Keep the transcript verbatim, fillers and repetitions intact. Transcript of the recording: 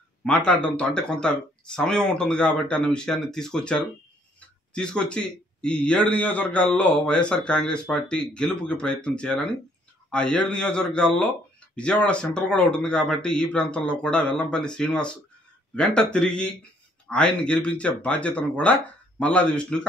మాట్లాడడంతో, అంటే కొంత సమయం ఉంటుంది కాబట్టి అన్న విషయాన్ని తీసుకొచ్చారు. తీసుకొచ్చి ఈ ఏడు నియోజకవర్గాల్లో వైఎస్ఆర్ కాంగ్రెస్ పార్టీ గెలుపుకి ప్రయత్నం చేయాలని, ఆ ఏడు నియోజకవర్గాల్లో విజయవాడ సెంట్రల్ కూడా ఉంటుంది కాబట్టి ఈ ప్రాంతంలో కూడా వెల్లంపల్లి శ్రీనివాస్ వెంట తిరిగి ఆయన్ని గెలిపించే బాధ్యతను కూడా మల్లాది విష్ణుకి.